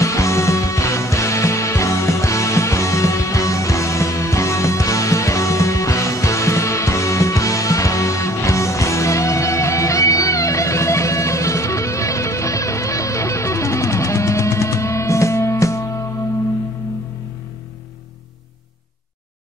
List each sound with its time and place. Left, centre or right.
0.0 s music: left